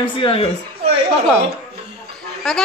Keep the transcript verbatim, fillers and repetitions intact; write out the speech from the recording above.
See that goes. Papa. I got.